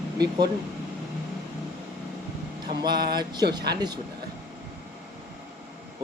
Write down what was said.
มีคน ทำว่าเชี่ยวชาญที่สุดนะ